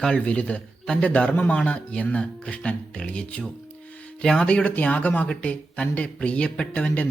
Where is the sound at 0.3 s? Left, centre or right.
Left.